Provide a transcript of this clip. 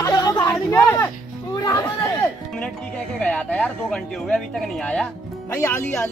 Minute की कह के गया था यार, 2 घंटे हो गए अभी तक नहीं आया। भाई आली।